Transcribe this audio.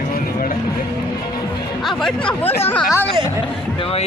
આ વચમાં બોલવામાં આવે.